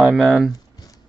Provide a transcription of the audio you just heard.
Man.